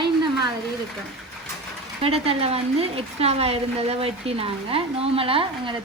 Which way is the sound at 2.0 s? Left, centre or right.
Centre.